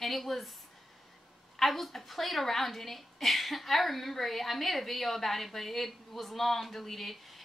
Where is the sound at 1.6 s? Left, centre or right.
Centre.